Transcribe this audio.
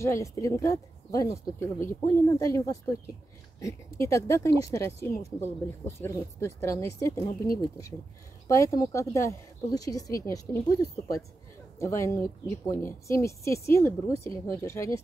Держали Сталинград, войну вступила в Япония на Дальнем Востоке. И тогда, конечно, Россию можно было бы легко свернуть с той стороны и с этой мы бы не выдержали. Поэтому, когда получили сведения, что не будет вступать в войну Япония, все силы бросили на удержание.